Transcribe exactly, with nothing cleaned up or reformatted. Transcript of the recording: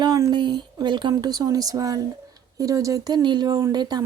Hello అండి, welcome to Sony's world. ఈరోజైతే నిల్వ ఉండే.